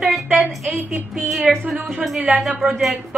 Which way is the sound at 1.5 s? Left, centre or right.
Centre.